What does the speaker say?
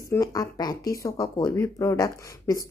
इसमें आप 3500 का कोई भी प्रोडक्ट।